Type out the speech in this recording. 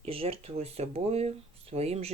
І жертвую собою, своїм життям.